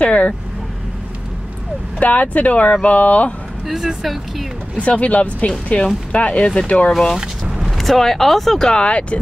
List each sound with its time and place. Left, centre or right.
0.0 s speech: left
2.0 s speech: left
3.6 s speech: centre
4.7 s speech: left
7.2 s a sound: centre
7.7 s speech: centre; by 9.2 s left